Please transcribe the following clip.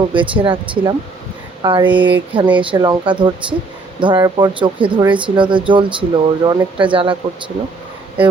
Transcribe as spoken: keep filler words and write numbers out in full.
বেছে রাখছিলাম। আর এখানে এসে লঙ্কা ধরছে, ধরার পর চোখে ধরেছিল তো জ্বলছিল, ওর অনেকটা জ্বালা করছিল।